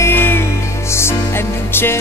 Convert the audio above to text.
And you.